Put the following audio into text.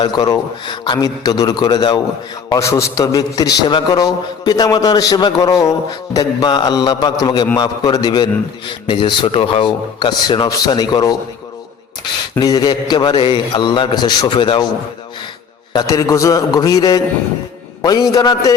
করো, আমিত্ব দূর করে দাও, অসুস্থ ব্যক্তির সেবা করো, পিতামাতার সেবা করো, দেখবা আল্লাহ পাক তোমাকে মাফ করে দিবেন। নিজে ছোট হও, কাছে নফসানি করো, নিজেকে একেবারে আল্লাহর কাছে সঁপে দাও। রাতের গভীরে ওই রাতে।